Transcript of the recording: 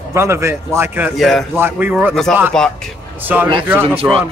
Run of it, like we were at the back. So if you're at the front,